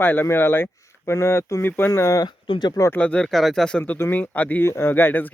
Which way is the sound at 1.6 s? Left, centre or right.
Left.